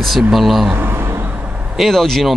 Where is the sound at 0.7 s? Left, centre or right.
Right.